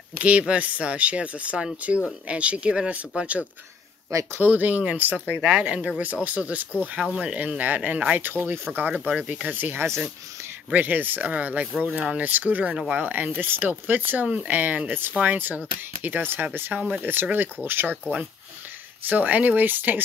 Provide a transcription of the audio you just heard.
gave us, she has a son too, and she given us a bunch of like clothing and stuff like that. And there was also this cool helmet in that, and I totally forgot about it because he hasn't rid his like rode on his scooter in a while, and this still fits him and it's fine. So he does have his helmet. It's a really cool shark one. So anyways, thanks.